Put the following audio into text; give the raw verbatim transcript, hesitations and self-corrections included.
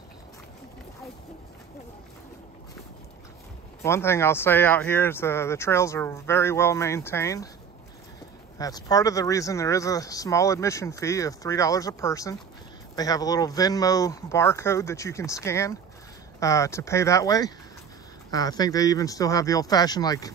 One thing I'll say out here is uh, the trails are very well maintained. That's part of the reason there is a small admission fee of three dollars a person. They have a little Venmo barcode that you can scan uh, to pay that way. Uh, I think they even still have the old-fashioned like